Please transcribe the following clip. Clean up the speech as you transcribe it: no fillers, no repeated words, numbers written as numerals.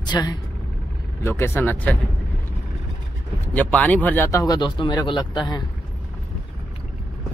अच्छा है, लोकेशन अच्छा है। जब पानी भर जाता होगा दोस्तों मेरे को लगता है।